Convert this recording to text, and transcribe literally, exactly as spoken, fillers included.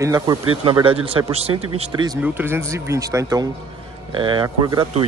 Ele na cor preto, na verdade, ele sai por cento e vinte e três mil trezentos e vinte, tá? Então, é a cor gratuita.